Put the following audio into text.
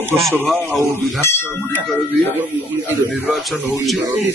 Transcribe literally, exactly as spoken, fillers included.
ଲୋକସଭା ଆଉ ବିଧାନସଭା ଗୁଡ଼ିକରେ ବି ନିର୍ବାଚନ ହେଉଛି।